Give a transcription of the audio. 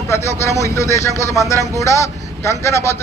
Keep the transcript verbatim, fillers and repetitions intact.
ప్రతి ఒక్కరము హిందూ దేశం కోసం అందరం కూడా కంకణ బద్దు.